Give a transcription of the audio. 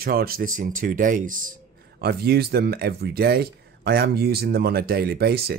Charge this in 2 days. I've used them every day. I am using them on a daily basis.